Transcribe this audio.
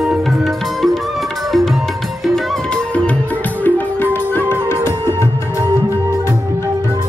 (no speech)